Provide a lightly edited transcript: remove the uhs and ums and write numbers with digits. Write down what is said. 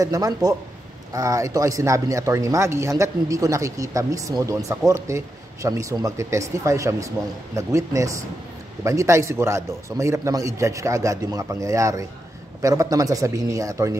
Naman po, ito ay sinabi ni Attorney Maggie, hanggat hindi ko nakikita mismo doon sa korte, siya mismo magte-testify, siya mismo ang nag-witness, diba? Hindi tayo sigurado. So mahirap namang i-judge kaagad yung mga pangyayari. Pero ba't naman sasabihin ni Attorney